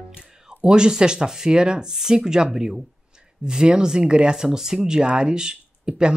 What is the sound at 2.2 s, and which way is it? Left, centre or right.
Speech, centre.